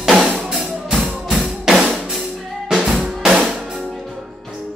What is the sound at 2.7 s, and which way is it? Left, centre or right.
Drum, centre.